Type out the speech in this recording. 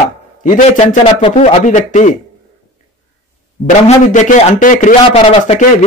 ఇదే చంచలత్వపు అభివ్యక్తి. బ్రహ్మ విద్యకే అంటే క్రియాపరవస్థకే.